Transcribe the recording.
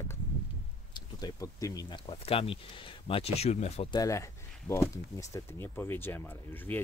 Tutaj pod tymi nakładkami macie siódme fotele, bo o tym niestety nie powiedziałem, ale już wiecie.